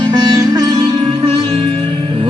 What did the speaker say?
(no speech)